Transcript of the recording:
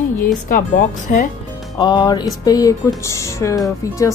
ये इसका बॉक्स है और इस पे ये कुछ फीचर्स।